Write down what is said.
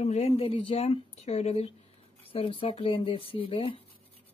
Rendeleyeceğim. Şöyle bir sarımsak rendesiyle.